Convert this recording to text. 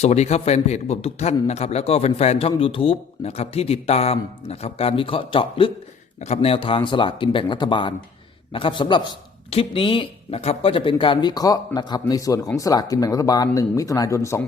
สวัสดีครับแฟนเพจของผมทุกท่านนะครับแล้วก็แฟนๆช่อง YouTube นะครับที่ติดตามนะครับการวิเคราะห์เจาะลึกนะครับแนวทางสลากกินแบ่งรัฐบาล นะครับสำหรับคลิปนี้นะครับก็จะเป็นการวิเคราะห์นะครับในส่วนของสลากกินแบ่งรัฐบาล 1 มิถุนายน